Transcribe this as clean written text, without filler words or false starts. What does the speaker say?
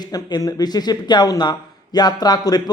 എന്ന് വിശേഷിപ്പിക്കാവുന്ന യാത്രാക്കുറിപ്പ്.